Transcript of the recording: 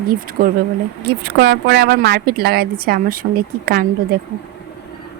Gift করবে বলে। Gift করার পরে আবার মারপিট লাগাই দিচ্ছে আমার সঙ্গে, কি কাণ্ড দেখো।